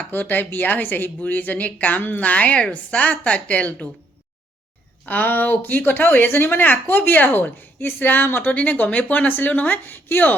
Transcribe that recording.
আকৌ তাই বিয়া হৈছে, সি বুঢ়ীজনীৰ কাম নাই আৰু। চা তাই তেলটো। আও কি কথা, এইজনী মানে আকৌ বিয়া হ'ল। ইছ ৰাম, অতদিনে গমেই পোৱা নাছিলোঁ নহয়। কিয়?